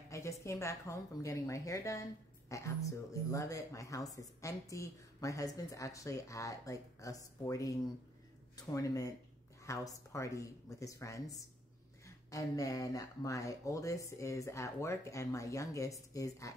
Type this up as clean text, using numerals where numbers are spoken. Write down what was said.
I just came back home from getting my hair done. I absolutely love it. My house is empty. My husband's actually at like a sporting tournament house party with his friends. And then my oldest is at work and my youngest is at